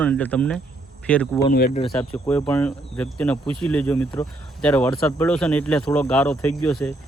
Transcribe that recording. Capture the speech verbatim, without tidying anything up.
એટલે તમને ફેર કૂવાનું એડ્રેસ આપશે. કોઈ પણ વ્યક્તિને પૂછી લેજો મિત્રો. અત્યારે વરસાદ પડ્યો છે ને એટલે થોડો ગારો થઈ ગયો છે.